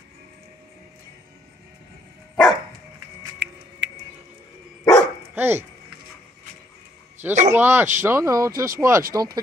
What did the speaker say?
Hey, just watch. No, no, just watch. Don't pick.